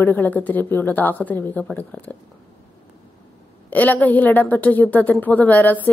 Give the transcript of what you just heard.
வீடுகளுக்கு திரும்பியுள்ளதாக தெரிவிக்கப்படுகிறது. இலங்கையில் இடம்பெற்ற யுத்தத்தின் போது.